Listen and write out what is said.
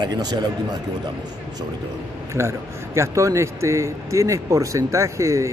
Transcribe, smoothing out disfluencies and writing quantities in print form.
Que no sea la última vez que votamos, sobre todo. Claro. Gastón, ¿tienes porcentaje?